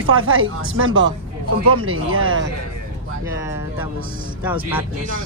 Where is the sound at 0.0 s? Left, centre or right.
Right.